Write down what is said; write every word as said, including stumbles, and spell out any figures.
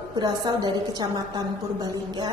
Berasal dari Kecamatan Purbalingga.